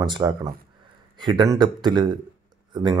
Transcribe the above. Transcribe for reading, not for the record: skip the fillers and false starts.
മനസ്സിലാക്കണം. ഹിഡൻ ഡെപ്തിൽ നിങ്ങൾ.